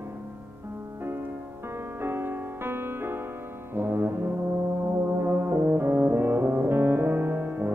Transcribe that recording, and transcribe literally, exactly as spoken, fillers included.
(no speech)